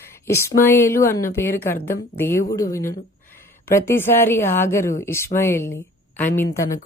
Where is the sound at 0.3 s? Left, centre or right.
Centre.